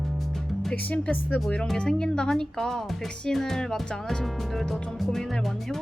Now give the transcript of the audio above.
백신 패스 뭐 이런 게 생긴다 하니까 백신을 맞지 않으신 분들도 좀 고민을 많이.